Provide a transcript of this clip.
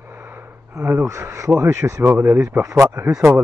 There's a lot of house used to be over there. There used to be a flat house over.